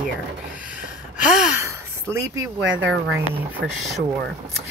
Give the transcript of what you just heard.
Here. Sleepy weather rain for sure.